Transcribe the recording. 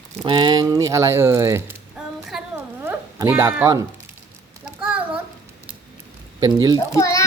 แมงนี่อะไรเอ่ย ขนม อันนี้ดากอน แล้วก็รส เป็นยิล โคลา